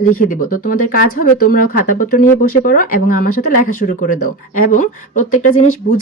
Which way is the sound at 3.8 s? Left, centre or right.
Left.